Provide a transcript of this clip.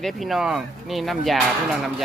เด้อพี่น้อง นี่น้ำยาพี่น้องน้ำยา